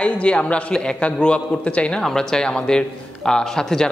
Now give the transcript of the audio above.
যে আমরা আসলে একা গ্রো আপ করতে চাই না, আমরা চাই আমাদের সাথে যারা।